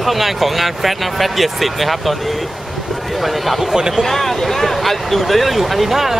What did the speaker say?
เข้างานของงาน Fat นะ Fat Year 10นะครับ ตอนนี้ บรรยากาศผู้คนนะพวก อยู่ตอนนี้เราอยู่อารีนานะ